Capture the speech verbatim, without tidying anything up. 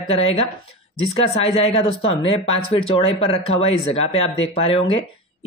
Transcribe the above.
का रहेगा, जिसका साइज आएगा दोस्तों हमने पांच फीट चौड़ाई पर रखा हुआ है, इस जगह पे आप देख पा रहे होंगे।